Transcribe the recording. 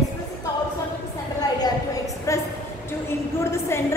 Express the thoughts on the central idea, to express, to include the central.